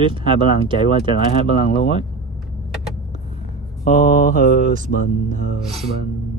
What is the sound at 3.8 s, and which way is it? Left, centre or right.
Mantra, left.